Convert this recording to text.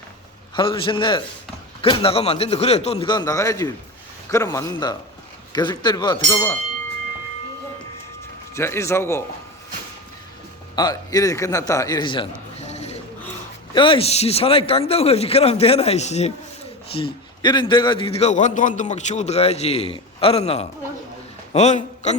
하나, 둘, 셋, 넷. 그래 나가면 안 된다. 그래, 또 네가 나가야지. 그럼 맞는다. 계속 때려봐. 들어가봐. 자, 인사하고. 아, 이래 끝났다. 이러션. 야, 이씨, 사나이 깡다고 해야지. 그러면 되나, 이씨. 씨, 이런 돼가지고 네가 완도 완도 막 치고 들어가야지. 알았나? 어? 깡.